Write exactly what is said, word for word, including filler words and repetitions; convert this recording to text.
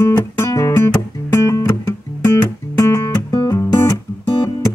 (no speech)